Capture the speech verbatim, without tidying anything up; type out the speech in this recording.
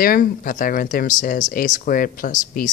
Theorem. Pythagorean theorem says a squared plus b.